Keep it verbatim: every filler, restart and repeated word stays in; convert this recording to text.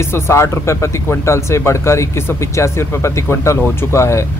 सौ साठ रुपये प्रति क्विंटल से बढ़कर इक्कीस सौ पिचासी रुपये प्रति क्विंटल हो चुका है।